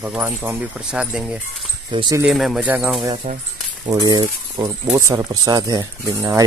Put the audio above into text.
भगवान को हम भी प्रसाद देंगे, तो इसीलिए मैं मझागांव गया था। और ये और बहुत सारा प्रसाद है।